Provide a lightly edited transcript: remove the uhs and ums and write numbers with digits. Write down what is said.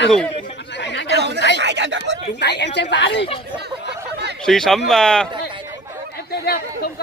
Cầu thủ Suy Sấm và.